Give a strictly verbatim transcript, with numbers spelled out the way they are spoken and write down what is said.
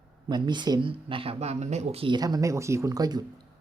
เหมือนมีเซนส์นะครับ ว่ามันไม่โอเค ถ้ามันไม่โอเคคุณก็หยุด